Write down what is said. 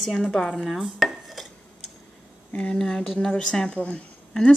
See on the bottom now. And I did another sample. And this